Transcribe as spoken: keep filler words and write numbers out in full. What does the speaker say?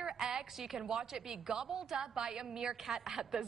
X, you can watch it be gobbled up by a meerkat at the